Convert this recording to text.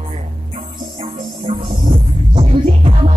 (no speech)